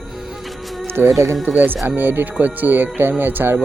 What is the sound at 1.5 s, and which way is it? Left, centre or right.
Speech, right.